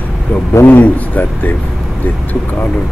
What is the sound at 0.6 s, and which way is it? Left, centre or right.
Speech, left.